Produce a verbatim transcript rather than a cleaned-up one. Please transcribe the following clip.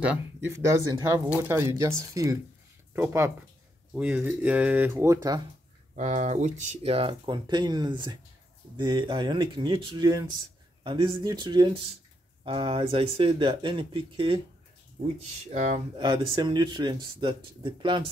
If it doesn't have water, you just fill, top up with uh, water uh, which uh, contains the ionic nutrients. And these nutrients, uh, as I said, are N P K, which um, are the same nutrients that the plants